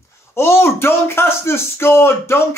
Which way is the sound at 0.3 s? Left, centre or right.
Left.